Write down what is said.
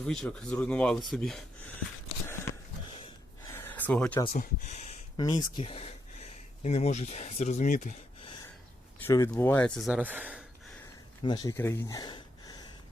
Звичок зруйнували собі свого часу мізки і не можуть зрозуміти, що відбувається зараз в нашій країні.